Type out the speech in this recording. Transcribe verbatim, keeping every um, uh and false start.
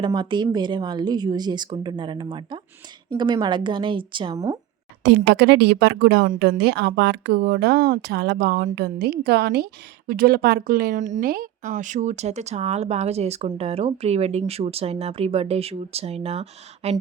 ఇక్కడ మా థీమ్ వేరే వాళ్ళు యూజ్ చేసుకుంటున్నారన్నమాట. ఇంకా మేము అడగగానే ఇచ్చాము. దీని పక్కనే డీ పార్క్ కూడా ఉంటుంది. ఆ పార్క్ కూడా చాలా బాగుంటుంది. కానీ ఉజ్వల పార్కులోనే షూట్స్ అయితే చాలా బాగా చేసుకుంటారు. Pre wedding shoots అయినా, pre birthday shoots అయినా అండ్.